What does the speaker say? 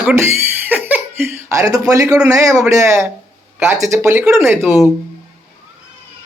कुठे? अरे, तू पलीकडून आहे बाबड्या, काचेच्या पलीकडून आहे तू.